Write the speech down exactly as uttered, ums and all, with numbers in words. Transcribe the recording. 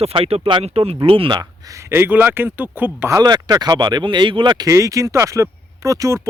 Phytoplankton Bloom না, এইগুলা কিন্তু খুব ভালো একটা খাবার এবং এইগুলা খেয়েই কিন্তু আসলে প্রচুর।